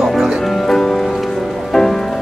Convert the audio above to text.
Brilliant.